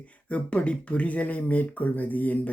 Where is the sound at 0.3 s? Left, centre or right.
Left.